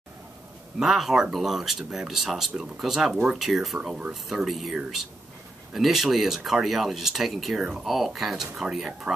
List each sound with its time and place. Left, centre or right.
0.7 s speech: centre